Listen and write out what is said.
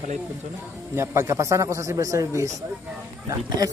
Nya pagkapasan ako sa civil service, na,